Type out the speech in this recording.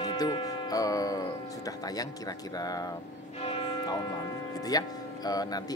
Itu sudah tayang kira-kira tahun lalu gitu ya. Nanti